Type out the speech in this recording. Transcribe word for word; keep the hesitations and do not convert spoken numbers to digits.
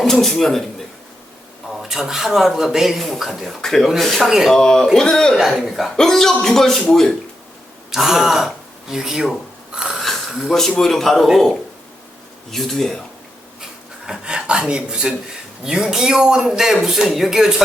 엄청 중요한 날인데. 어, 전 하루하루가 매일 행복한데요. 그래요? 오늘 평일. 어, 오늘은 평일 아닙니까? 음력 유월 십오일. 아, 육이오. 유월 십오일은 바로 유두예요. 아니 무슨 육이오인데 무슨 육이오.